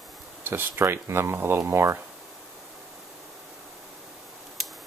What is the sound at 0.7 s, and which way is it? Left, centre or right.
Speech, right.